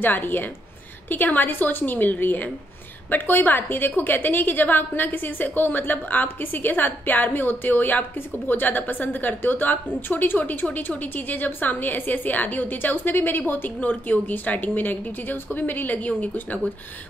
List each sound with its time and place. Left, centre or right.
0.0 s a woman's voice: left